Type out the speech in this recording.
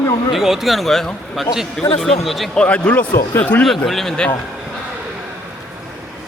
이거 어떻게 하는 거야, 형? 맞지? 이거 누르는 거지? 아니 눌렀어. 그냥 돌리면 돼. 돌리면 돼. 어.